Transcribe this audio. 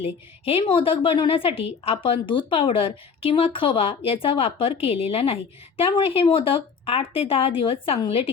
हे मोदक बनवण्यासाठी आपण दूध पावडर किंवा खवा याचा वापर केलेला नाही, त्यामुळे हे मोदक 8 ते 10 दिवस चांगले.